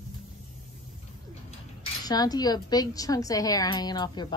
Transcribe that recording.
Shanti, you have big chunks of hair hanging off your butt.